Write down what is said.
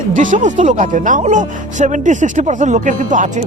যে সমস্ত লোক আছে, না হলেও 70-60% লোকের কিন্তু আছে।